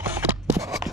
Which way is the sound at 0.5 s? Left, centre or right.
Right.